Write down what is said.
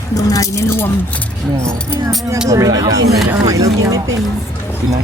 ดวงนาลีนี่รวม ไม่เอา ไม่หลายอย่างเลย หอยเรากินไม่เป็น กินได้